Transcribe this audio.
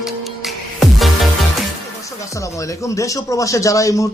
দর্শক আসসালামু আলাইকুম। দেশ ও প্রবাসে যারা এই মুহূর্তে